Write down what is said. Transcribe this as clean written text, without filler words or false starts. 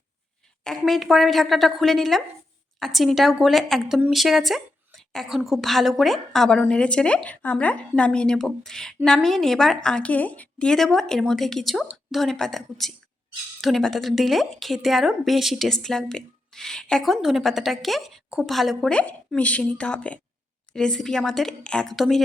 1 minute পরে আমি ঢাকনাটা খুলে নিলাম আর চিনিটাও গলে একদম মিশে গেছে। এখন খুব ভালো করে আবারও নেড়ে চেড়ে আমরা নামিয়ে নেব। নামিয়ে নেবার আগে দিয়ে দেবো এর মধ্যে কিছু ধনে পাতা কুচি। ধনে পাতাটা দিলে খেতে আরও বেশি টেস্ট লাগবে। এখন ধনে পাতাটাকে খুব ভালো করে মিশিয়ে নিতে হবে। রেসিপি আমাদের একদমই।